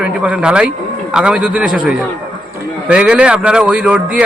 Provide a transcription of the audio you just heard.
20% ঢালাই আগামী দুদিনে শেষ হয়ে যাবে। হয়ে গেলে আপনারা ওই রোড দিয়ে।